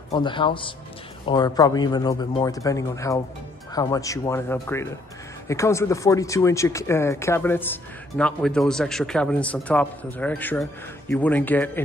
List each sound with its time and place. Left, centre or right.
0.1 s a man's voice: centre